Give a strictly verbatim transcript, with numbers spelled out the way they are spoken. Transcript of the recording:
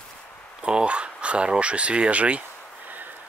Ох, хороший, свежий.